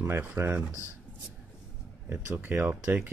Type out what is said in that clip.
My friends. It's okay, I'll take